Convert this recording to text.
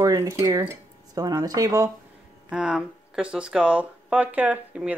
Pour it into here, spilling on the table. Crystal Skull vodka, give me